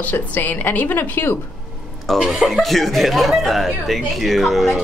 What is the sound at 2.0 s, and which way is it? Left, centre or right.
Speech, centre.